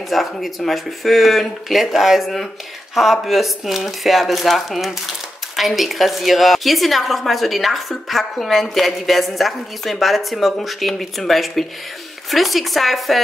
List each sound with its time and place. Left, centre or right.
0.1 s a woman's voice: centre